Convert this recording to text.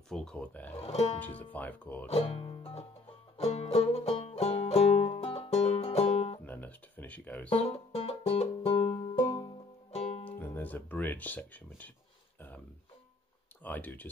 Full chord there, which is the 5 chord. And then to finish it goes. And then there's a bridge section, which I do just